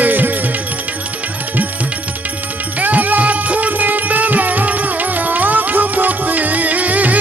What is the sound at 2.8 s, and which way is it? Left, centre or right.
Music, right.